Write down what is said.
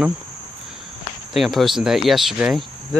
I think I posted that yesterday.